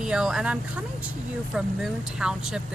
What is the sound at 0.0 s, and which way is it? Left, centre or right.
Speech, centre.